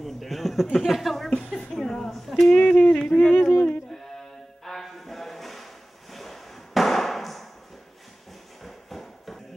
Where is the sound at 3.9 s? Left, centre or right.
Centre.